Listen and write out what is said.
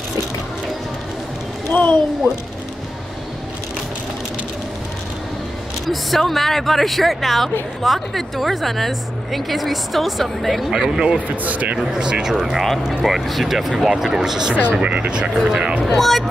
Whoa! I'm so mad I bought a shirt now. Lock the doors on us in case we stole something. I don't know if it's standard procedure or not, but he definitely locked the doors as soon as we went in to check everything out. What?